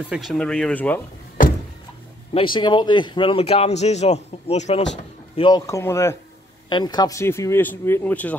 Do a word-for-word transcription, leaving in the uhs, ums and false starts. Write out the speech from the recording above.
Fixing the rear as well. Nice thing about the Renault Meganes is, or most Renaults, they all come with a N CAP safety rating, which is a